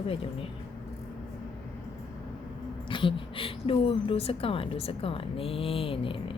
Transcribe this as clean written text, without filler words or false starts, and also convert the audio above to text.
เวทอยู่นี่ ดูซะก่อนดูซะก่อนนี่นี่นี่